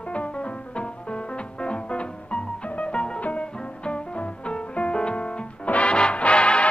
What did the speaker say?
(no speech)